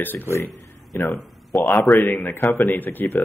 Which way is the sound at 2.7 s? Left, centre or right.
Left.